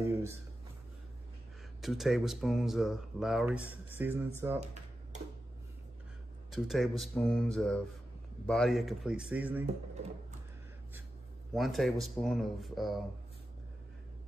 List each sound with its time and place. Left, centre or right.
0.0 s a sound: centre
1.8 s speech: centre
6.5 s speech: centre
11.5 s speech: centre